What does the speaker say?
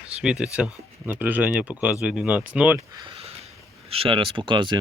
Світиться, напряження показує 12,0. Ще раз показуємо.